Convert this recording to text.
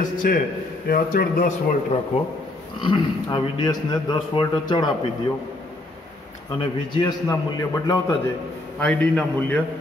છે એ અચળ 10 વોલ્ટ રાખો. આ વીડીએસને 10 વોલ્ટ અચળ આપી દો અને વીજીએસના મૂલ્ય બદલાવતા જાય, આઈડીના મૂલ્ય.